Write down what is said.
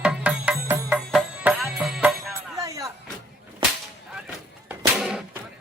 இல்ல ஐயா.